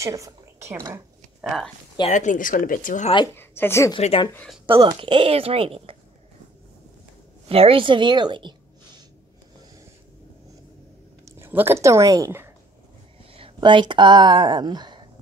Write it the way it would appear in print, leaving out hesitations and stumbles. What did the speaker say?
Should have flipped my camera. Yeah, that thing just went a bit too high, so I had to put it down. But look, it is raining. Very severely. Look at the rain. Like,